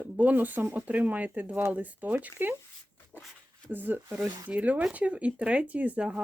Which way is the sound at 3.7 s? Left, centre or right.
Right.